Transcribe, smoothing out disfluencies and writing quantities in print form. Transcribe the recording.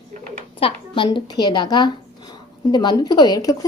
자, 만두피에다가, 근데 만두피가 왜 이렇게